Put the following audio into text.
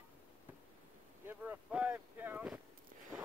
Give her a 5 count.